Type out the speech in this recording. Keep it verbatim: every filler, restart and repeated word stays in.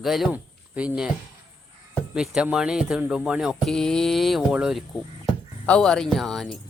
പകലും പിന്നെ മിറ്റം പണി തിണ്ടും പണി ഒക്കെ ഓളൊരുക്കും. അത് പറയും ഞാൻ.